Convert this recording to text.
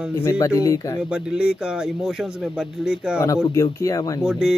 Imebadilika. Imebadilika, emotions imebadilika, Wanakugeukia ama nini? Body.